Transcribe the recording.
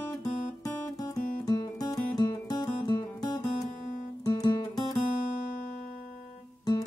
(no speech)